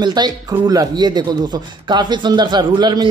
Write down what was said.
मिलता है एक रूलर। ये देखो दोस्तों काफी सुंदर सा रूलर मिल